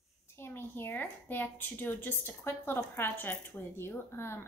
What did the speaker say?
Tammy here, back to do just a quick little project with you.